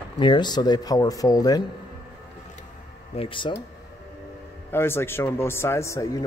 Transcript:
Mirrors, so they power fold in, like so. I always like showing both sides so that you